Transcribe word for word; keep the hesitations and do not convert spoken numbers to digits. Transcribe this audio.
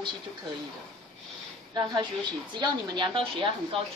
吸就可以了，让他休息。只要你们量到血压很高。